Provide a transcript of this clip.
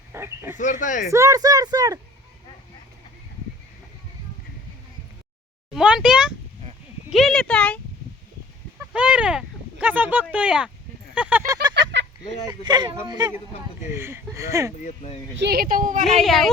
सोडताय. सोड सोड सोड. मोंट्या गेली ताय. होय रे, कसा बघतो या. लय ऐकतो ते, थांबून लगेच थांबतो ते. येत नाही. ही इथं उभा गेली. राहिलाय.